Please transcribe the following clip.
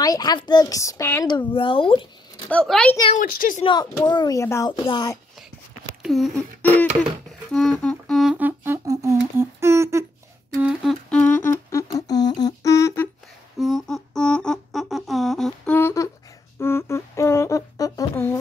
Might have to expand the road, but right now let's just not worry about that.